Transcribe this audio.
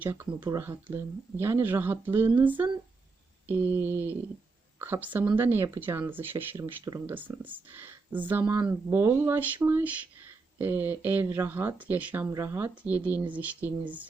Mı bu rahatlığım? Yani rahatlığınızın kapsamında ne yapacağınızı şaşırmış durumdasınız. Zaman bollaşmış, ev rahat, yaşam rahat, yediğiniz içtiğiniz.